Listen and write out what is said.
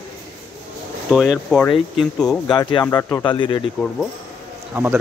তো এরপরেই কিন্তু গাড়িটি আমরা টোটালি রেডি করব। আমাদের।